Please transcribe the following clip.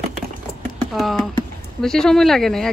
বেশি সময় লাগে না।